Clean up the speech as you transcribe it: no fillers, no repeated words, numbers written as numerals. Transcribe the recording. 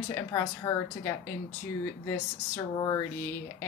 To impress her to get into this sorority.